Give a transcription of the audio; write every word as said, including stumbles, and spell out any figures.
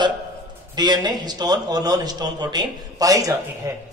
D N A, histone और non histone protein पाई जाती है।